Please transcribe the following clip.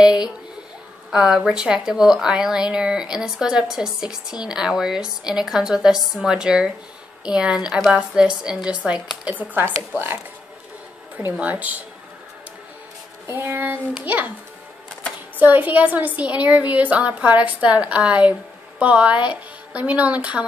Retractable eyeliner, and this goes up to 16 hours, and it comes with a smudger, and I bought this in just like, it's a classic black, pretty much. And yeah, so if you guys want to see any reviews on the products that I bought, let me know in the